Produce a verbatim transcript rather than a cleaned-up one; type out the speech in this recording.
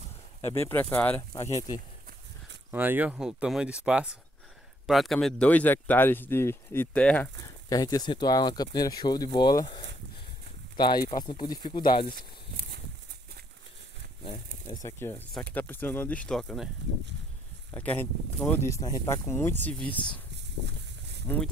É bem precária. A gente... Aí, ó, o tamanho do espaço. Praticamente dois hectares de, de terra que a gente acentuar uma campineira show de bola. Tá aí passando por dificuldades, né? Essa aqui, ó, essa aqui tá precisando de uma destoca, né? É que a gente, como eu disse, né? A gente tá com muito serviço. Muito.